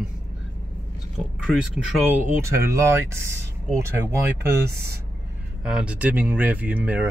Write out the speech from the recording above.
It's got cruise control, auto lights, auto wipers, and a dimming rear view mirror.